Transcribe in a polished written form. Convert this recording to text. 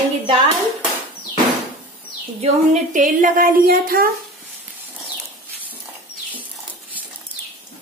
दाल जो हमने तेल लगा लिया था।